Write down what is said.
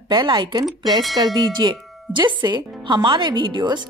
Bell icon press कर दीजिए, जिससे हमारे वीडियोस।